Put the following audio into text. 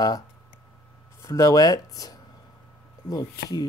Floette. A little cute.